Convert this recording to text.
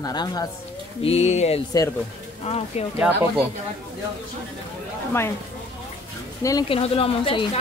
Naranjas y el cerdo. Ah, ok, ok. Ya poco. Vaya. Denle que nosotros lo vamos a seguir.